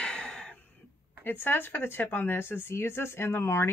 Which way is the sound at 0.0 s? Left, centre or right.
Centre.